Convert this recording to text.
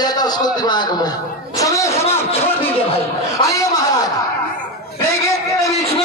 जाता उसको दिमाग में। समय समाप्त, छोड़ दीजिए भाई। आइए महाराज, देखिए तेरे बीच में।